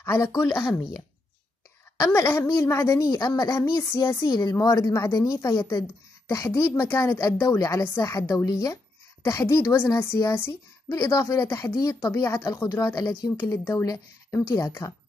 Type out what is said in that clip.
على كل أهمية. أما الأهمية السياسية للموارد المعدنية فهي تحديد مكانة الدولة على الساحة الدولية، تحديد وزنها السياسي، بالإضافة إلى تحديد طبيعة القدرات التي يمكن للدولة امتلاكها.